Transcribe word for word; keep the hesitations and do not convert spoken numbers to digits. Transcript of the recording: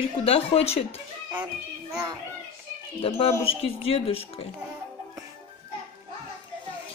Куда хочет? До бабушки с дедушкой.